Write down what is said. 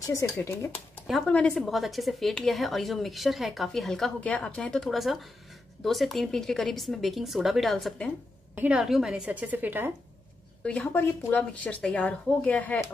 अच्छे से फेंटेंगे। यहाँ पर मैंने इसे बहुत अच्छे से फेंट लिया है और ये जो मिक्सचर है काफ़ी हल्का हो गया है। आप चाहें तो थोड़ा सा 2 से 3 पिंच के करीब इसमें बेकिंग सोडा भी डाल सकते हैं। नहीं डाल रही हूँ, मैंने इसे अच्छे से फेंटा है। तो यहाँ पर ये पूरा मिक्सचर तैयार हो गया है।